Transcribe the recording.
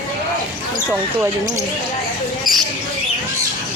มีสองตัวอยู่นู่น